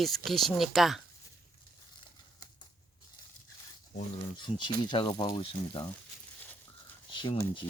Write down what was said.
계십니까? 오늘은 순치기 작업하고 있습니다. 심은 지